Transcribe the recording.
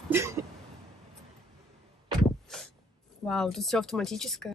Вау, тут все автоматическое.